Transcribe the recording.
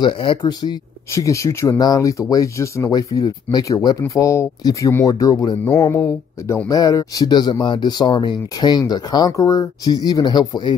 Her accuracy, she can shoot you in non-lethal ways just in a way for you to make your weapon fall. If you're more durable than normal, it don't matter. She doesn't mind disarming Kang the Conqueror. She's even a helpful aid.